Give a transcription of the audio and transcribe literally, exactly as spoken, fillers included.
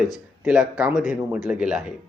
तिला कामधेनू म्हटलं गेलं आहे.